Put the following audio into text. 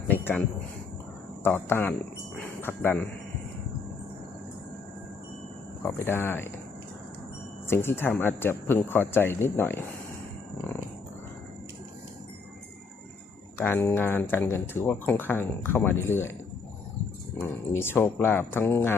ในการ ต่อต้าน ผลักดัน พอไปได้ สิ่งที่ทำอาจจะพึงพอใจนิดหน่อย การงานการเงินถือว่าค่อนข้างเข้ามาเรื่อยๆมีโชคลาภทั้งงาน